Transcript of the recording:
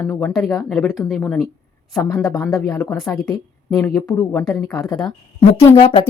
నన్ను ఒంటరిగా నిలబెడుతుందేమోనని. సంబంధ బాంధవ్యాలు కొనసాగితే నేను ఎప్పుడూ ఒంటరిని కాదు కదా. ముఖ్యంగా ప్రతి